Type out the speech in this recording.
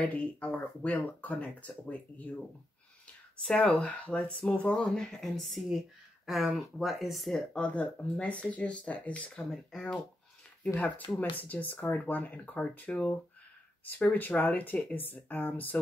Ready or will connect with you. So let's move on and see what is the other messages that is coming out. You have two messages, card one and card two. Spirituality is so.